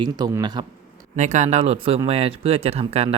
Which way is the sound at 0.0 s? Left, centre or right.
Centre.